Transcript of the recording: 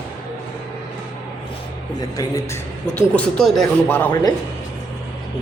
এই যে একটা ইউনিট নতুন করছে তো, এটা এখনো ভাড়া হয় নাই।